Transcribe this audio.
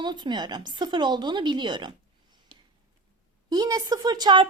Unutmuyorum. 0 olduğunu biliyorum. Yine 0 çarpı